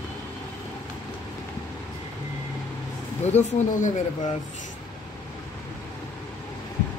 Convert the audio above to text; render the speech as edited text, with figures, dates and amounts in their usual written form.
दो दो फ़ोन हो गए मेरे पास।